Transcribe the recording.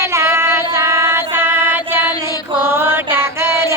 સાચા ને ખોટા કર્યા.